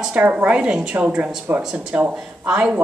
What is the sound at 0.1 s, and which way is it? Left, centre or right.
A woman's voice, right.